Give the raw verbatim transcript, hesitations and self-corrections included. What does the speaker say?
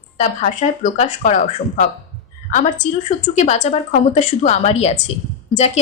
তা ভাষায় প্রকাশ করা অসম্ভব। আমার চিরশত্রুকে বাঁচাবার ক্ষমতা শুধু আমারই আছে, যাকে।